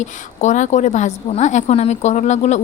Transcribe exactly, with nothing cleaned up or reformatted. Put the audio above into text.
কড়া করে ভাজবো না। এখন আমি করলাগুলো।